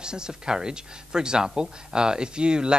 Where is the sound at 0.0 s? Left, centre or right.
Centre.